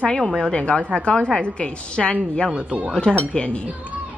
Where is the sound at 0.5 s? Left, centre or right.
Left.